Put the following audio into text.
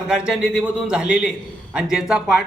सरकारच्या निधीमधून झालेले आणि ज्याचा पाठ.